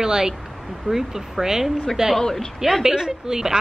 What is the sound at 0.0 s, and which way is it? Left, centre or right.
Speech, right.